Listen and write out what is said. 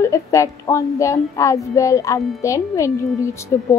effect on them as well. And then when you reach the